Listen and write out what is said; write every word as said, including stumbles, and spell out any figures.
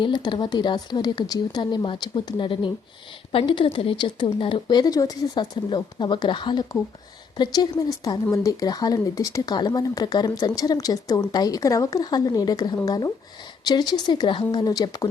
ఏళ్ల తర్వాత ఈ రాశుల వారి యొక్క జీవితాన్ని మార్చిపోతున్నాడని పండితులు తెలియజేస్తూ ఉన్నారు. వేద జ్యోతిష శాస్త్రంలో నవగ్రహాలకు ప్రత్యేకమైన స్థానం ఉంది. గ్రహాలు నిర్దిష్ట కాలమానం ప్రకారం సంచారం చేస్తూ ఉంటాయి. ఇక నవగ్రహాలు నీడగ్రహంగాను, చెడు చేసే గ్రహంగాను చెప్పుకునే.